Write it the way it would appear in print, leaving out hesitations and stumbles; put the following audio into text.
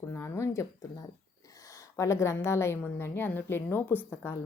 అని చెప్తున్నారు. వాళ్ళ గ్రంథాలయం ఉందండి, అందులో ఎన్నో పుస్తకాలు.